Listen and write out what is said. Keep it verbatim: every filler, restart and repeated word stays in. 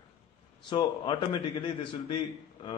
So automatically this will be uh,